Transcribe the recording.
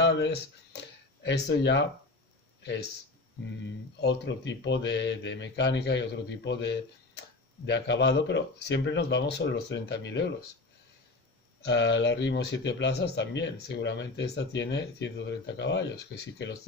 Esto ya es otro tipo de mecánica y otro tipo de acabado, pero siempre nos vamos sobre los 30.000 euros. La Rimo 7 plazas también, seguramente esta tiene 130 caballos, que sí que los